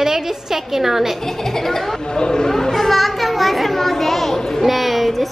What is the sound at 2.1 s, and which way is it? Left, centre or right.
Speech, left.